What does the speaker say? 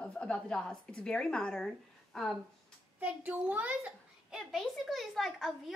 About the dollhouse. It's very modern. The doors, it basically is like a